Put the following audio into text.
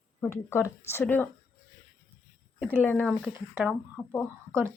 ഒരു കുറച്ചൊരു ഇതിൽ തന്നെ നമുക്ക് കിട്ടണം. അപ്പോൾ കുറച്ച്.